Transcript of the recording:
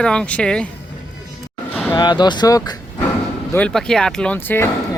অংশে দর্শক, দোয়েল পাখি 8 লঞ্চে।